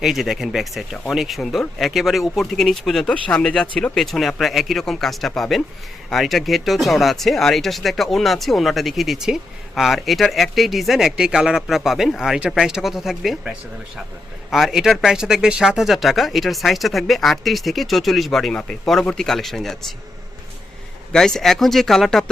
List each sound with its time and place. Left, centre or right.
0.0 s speech: centre
21.1 s speech: centre